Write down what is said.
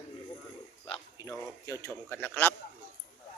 ฝากพี่น้องเที่ยวชมกันนะครับ